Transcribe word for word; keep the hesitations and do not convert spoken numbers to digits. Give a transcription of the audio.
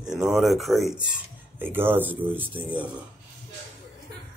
And all that crates. Hey, God's the greatest thing ever.